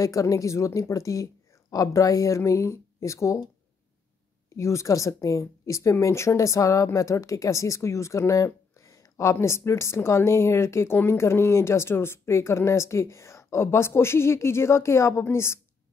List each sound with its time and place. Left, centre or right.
0.0 s a woman's voice: left
4.6 s a woman's voice: left